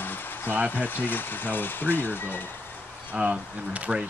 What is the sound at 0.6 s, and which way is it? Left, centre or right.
Speech, left.